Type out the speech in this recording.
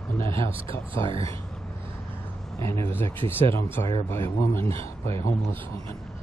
When that house caught fire. And it was actually set on fire by a woman, by a homeless woman.